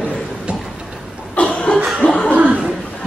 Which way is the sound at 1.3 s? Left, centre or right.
Left.